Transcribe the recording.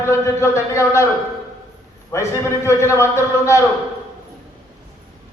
నుంచి వచ్చిన దండిగా ఉన్నారు, వైసీపీ నుంచి వచ్చిన మంత్రులు ఉన్నారు.